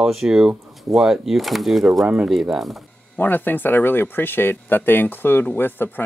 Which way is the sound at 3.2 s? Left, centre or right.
Left.